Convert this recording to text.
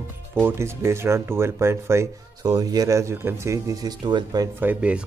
Port is based on 12.5. So here as you can see, this is 12.5 base.